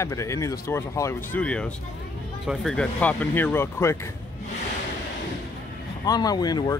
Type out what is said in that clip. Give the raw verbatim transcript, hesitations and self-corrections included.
It at any of the stores at Hollywood Studios, so I figured I'd pop in here real quick on my way into work.